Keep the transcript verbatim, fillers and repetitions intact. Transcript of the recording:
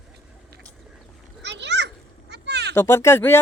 તો પ્રકાશભાઈ.